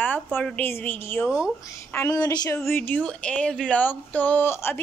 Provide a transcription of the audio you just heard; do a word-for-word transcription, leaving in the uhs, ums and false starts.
For today's video I'm going to show you a vlog. तो अभी।